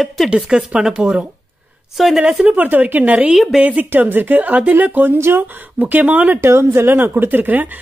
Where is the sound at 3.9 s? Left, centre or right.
Right.